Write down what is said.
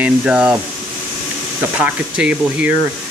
And the pocket table here.